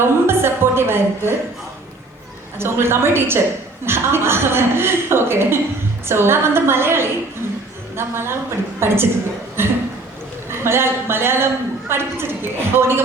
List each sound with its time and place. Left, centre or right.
0.0 s a woman's voice: right
2.6 s a woman's voice: right